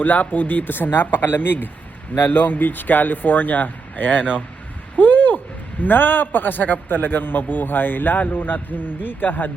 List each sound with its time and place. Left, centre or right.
0.0 s speech: left
4.9 s a sound: left
5.8 s speech: left